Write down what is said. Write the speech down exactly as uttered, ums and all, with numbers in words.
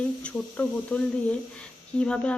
এই ছোট্ট বোতল দিয়ে কীভাবে।